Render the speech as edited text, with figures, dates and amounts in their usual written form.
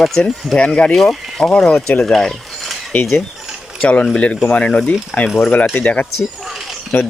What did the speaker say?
পাচ্ছেন ভ্যান গাড়িও অহরহ চলে যায়। এই যে চলন বিলের গুমানী নদী, আমি ভোরবেলাতেই দেখাচ্ছি। নদী।